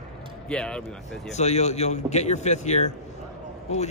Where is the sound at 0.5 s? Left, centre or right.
Centre.